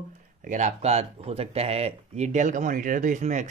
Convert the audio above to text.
अगर आपका हो सकता है ये डेल का मॉनिटर है तो इसमें।